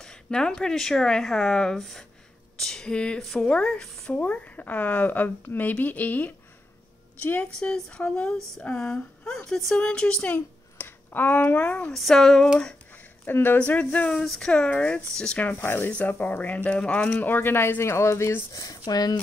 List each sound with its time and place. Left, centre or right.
0.0 s a woman's voice: centre; by 6.3 s left
7.5 s speech: centre
11.9 s speech: centre
12.9 s a sound: left
13.6 s a woman's voice: left
14.1 s speech: centre
14.5 s speech: centre
15.5 s speech: left
15.9 s a woman's voice: left
17.2 s speech: left
18.5 s speech: left
18.9 s speech: left